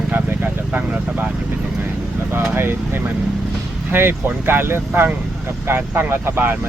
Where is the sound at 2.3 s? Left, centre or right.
Right.